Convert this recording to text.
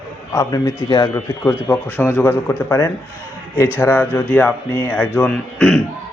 আপনি মৃত্তিকা অ্যাগ্রোফিড কর্তৃপক্ষের সঙ্গে যোগাযোগ করতে পারেন। এছাড়া যদি আপনি একজন